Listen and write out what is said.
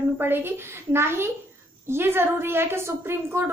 पड़ेगी, ना ही ये जरूरी है कि सुप्रीम कोर्ट।